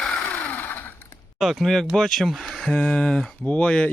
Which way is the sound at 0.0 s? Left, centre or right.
Left.